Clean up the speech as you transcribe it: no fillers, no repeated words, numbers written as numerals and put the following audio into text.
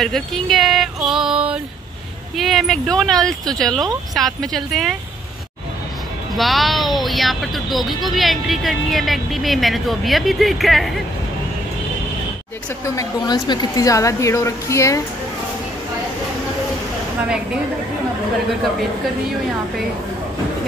Burger king है और ये है मैकडोनल्ड्स। तो चलो साथ में चलते हैं। वाओ, यहाँ पर तो डॉगी को भी एंट्री करनी है मैकडी में, मैंने तो अभी अभी देखा है। देख सकते हो मैकडोनल्ड्स में कितनी ज़्यादा भीड़ हो रखी है। मैं मैकडी में बैठी हूँ, मैं बर्गर का वेट कर रही हूँ यहाँ पे।